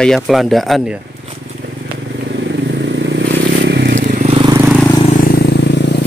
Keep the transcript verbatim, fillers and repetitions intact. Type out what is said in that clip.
Wilayah Pelandaan ya.